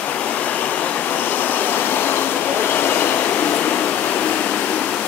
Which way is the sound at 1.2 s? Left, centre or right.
Left.